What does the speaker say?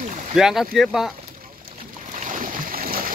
Diangkat ya, Pak.